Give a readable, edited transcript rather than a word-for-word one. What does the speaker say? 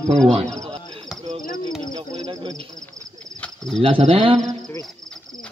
For 1. Last attempt.